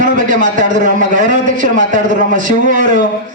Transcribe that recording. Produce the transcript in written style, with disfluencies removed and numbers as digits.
ಬಗ್ಗೆ ಮಾತಾಡಿದ್ರು, ನಮ್ಮ ಗೌರವಾಧ್ಯಕ್ಷರು ಮಾತಾಡಿದ್ರು, ನಮ್ಮ ಶಿವು ಅವರು.